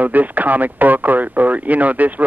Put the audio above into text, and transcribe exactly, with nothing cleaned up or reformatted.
This comic book or, or you know, this